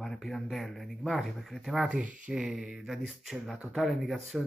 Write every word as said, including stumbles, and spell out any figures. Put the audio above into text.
Pirandello, enigmatico, perché le tematiche, la, cioè la totale negazione.